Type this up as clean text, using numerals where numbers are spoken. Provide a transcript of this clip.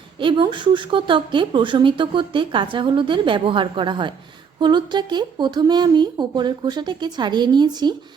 এবং শুষ্ক ত্বককে প্রশমিত করতে কাঁচা হলুদের ব্যবহার করা হয়। হলুদটাকে প্রথমে আমি ওপরের খোসাটাকে ছাড়িয়ে নিয়েছি।